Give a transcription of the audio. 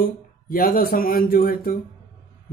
यादव समाज जो है तो।